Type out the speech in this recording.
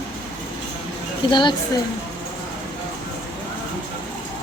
খিদা লাগছে?